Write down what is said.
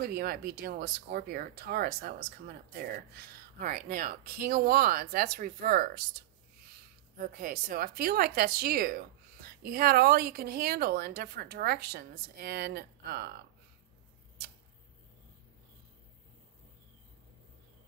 Of you might be dealing with Scorpio or Taurus. That was coming up there. All right, now, King of Wands, that's reversed. Okay, so I feel like that's you. You had all you can handle in different directions, and